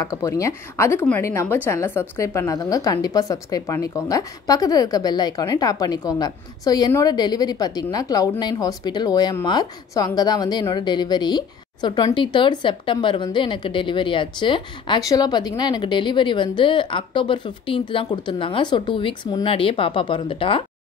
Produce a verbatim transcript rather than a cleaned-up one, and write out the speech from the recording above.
பார்க்க போகிறீங்க. அதுக்கு முன்னாடி நம்ம சேனலை சப்ஸ்கிரைப் பண்ணாதவங்க கண்டிப்பாக சப்ஸ்கிரைப் பண்ணிக்கோங்க. பக்கத்தில் இருக்க பெல் ஐக்கானை டாப் பண்ணிக்கோங்க. ஸோ என்னோட டெலிவரி பார்த்தீங்கன்னா cloud nine hospital O M R. So அங்கே தான் வந்து என்னோட delivery. So twenty third September வந்து எனக்கு டெலிவரி ஆச்சு. ஆக்சுவலாக பார்த்தீங்கன்னா எனக்கு டெலிவரி வந்து அக்டோபர் ஃபிஃப்டீன்த் தான் கொடுத்துருந்தாங்க. So two weeks முன்னாடியே பாப்பா பிறந்துட்டா.